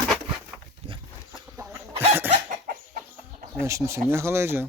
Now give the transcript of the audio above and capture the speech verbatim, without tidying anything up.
Gel. Ben şimdi seni yakalayacağım.